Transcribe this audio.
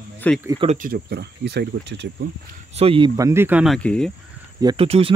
So ఇక్కడ వచ్చి చెప్తారా, ఈ సైడ్కి వచ్చి చెప్పు. సో ఈ బందీఖానాకి ఎటు చూసినా.